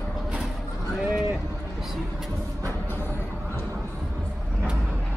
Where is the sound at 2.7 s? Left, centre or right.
Left.